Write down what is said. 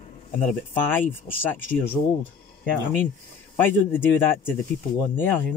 And they're about 5 or 6 years old. You know what I mean? Why don't they do that to the people on there, you know?